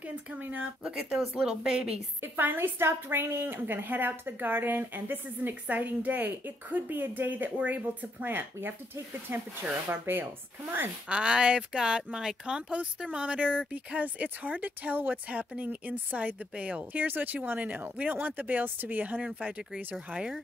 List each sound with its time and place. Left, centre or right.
0.4 s a woman's voice: right
1.4 s a woman's voice: centre
2.2 s a woman's voice: right
8.3 s speech: right
11.1 s a woman's voice: centre
16.5 s speech: right
16.9 s a woman's voice: right